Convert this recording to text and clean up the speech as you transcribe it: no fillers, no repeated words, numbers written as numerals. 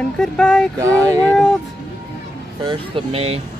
And goodbye, cruel world. 1st of May.